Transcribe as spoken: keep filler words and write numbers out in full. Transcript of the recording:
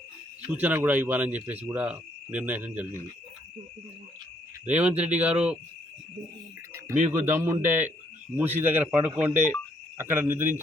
సూచన కూడా ఇవ్వాలని చెప్పేసి కూడా నిర్ణయించడం జరిగింది. రేవంత్ రెడ్డి గారు, మీకు దమ్ముంటే మూసీ దగ్గర పడుకోండి, అక్కడ నిద్రించ.